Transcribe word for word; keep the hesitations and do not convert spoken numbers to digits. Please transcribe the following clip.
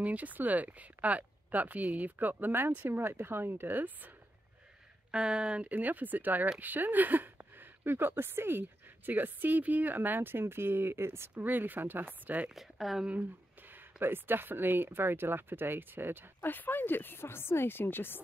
I mean, just look at that view. You've got the mountain right behind us, and in the opposite direction we've got the sea. So you've got a sea view, a mountain view. It's really fantastic, um, but it's definitely very dilapidated. I find it fascinating just